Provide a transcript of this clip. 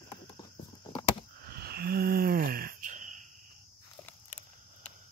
Alright.